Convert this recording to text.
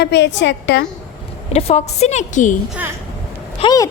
পেয়েছে একটা। এটা ফক্সি নাকি? হ্যাঁ।